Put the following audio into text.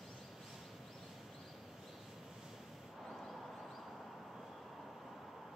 (no speech)